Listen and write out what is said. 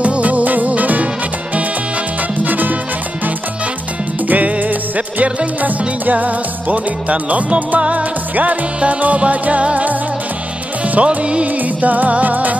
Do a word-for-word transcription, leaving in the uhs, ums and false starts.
Que se pierden las niñas bonitas, no, no, Margarita, no vayas solita.